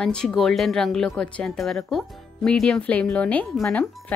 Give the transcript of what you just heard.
మంచి గోల్డెన్ రంగులోకి వచ్చేంత వరకు మీడియం ఫ్లేమ్లోనే మనం ఫ్రై.